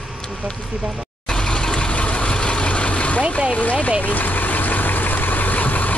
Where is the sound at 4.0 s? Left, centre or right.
Left.